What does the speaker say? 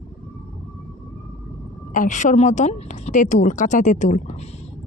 100-র মতন তেঁতুল, কাঁচা তেঁতুল।